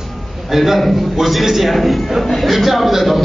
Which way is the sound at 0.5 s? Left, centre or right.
Centre.